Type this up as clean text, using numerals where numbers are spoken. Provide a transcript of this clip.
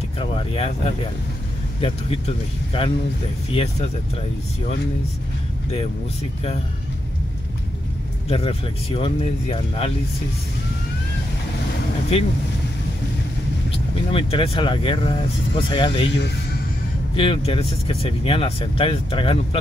Variada de antojitos mexicanos, de fiestas, de tradiciones, de música, de reflexiones, de análisis. En fin, a mí no me interesa la guerra, es cosa ya de ellos. Yo me interesa es que se vinieran a sentar y se tragaran un plato.